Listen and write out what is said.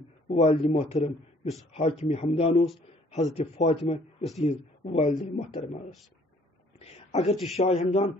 والدِ محترم یُس حاکمِ ہمدان اوس، حضرت فاطمہ یۄس تِہنٛز والدہ محترمہ ٲس۔ اگرچہ شاہ ہمدان۔